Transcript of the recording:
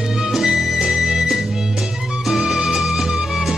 (no speech)